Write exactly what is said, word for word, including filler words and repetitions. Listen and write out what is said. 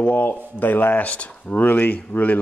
DeWalt, they last really, really